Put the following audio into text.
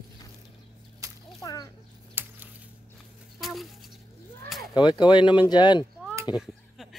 Kaway-kaway naman dyan.